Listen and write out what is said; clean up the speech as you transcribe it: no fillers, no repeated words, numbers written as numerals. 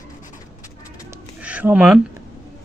সমান।